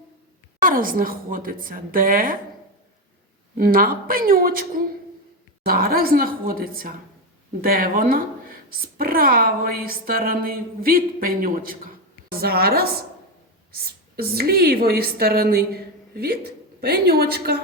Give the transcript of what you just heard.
Зараз знаходиться де? На пеньочку. Зараз знаходиться де вона? З правої сторони від пеньочка. Зараз з лівої сторони від пеньочка.